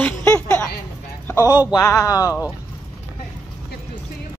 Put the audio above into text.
Oh, wow.